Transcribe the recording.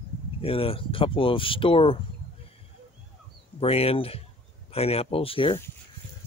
And a couple of store brand pineapples here.